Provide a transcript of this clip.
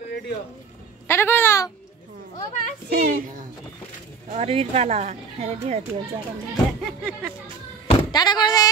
Tata করে দাও। অরবির পালা রেডি হতে হচ্ছে এখন। টাটা করে দে।